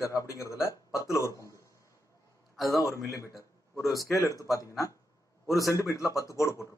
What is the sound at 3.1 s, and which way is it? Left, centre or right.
Speech, left.